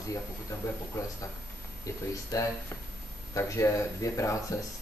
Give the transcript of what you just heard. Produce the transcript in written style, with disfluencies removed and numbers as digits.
A pokud tam bude pokles, tak je to jisté. Takže dvě práce.